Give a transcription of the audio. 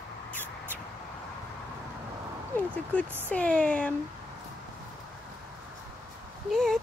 It's a good Sam. Yeah.